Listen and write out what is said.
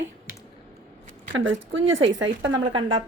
കണ്ടോ, കുഞ്ഞു സൈസാണ്. ഇപ്പം നമ്മൾ കണ്ട.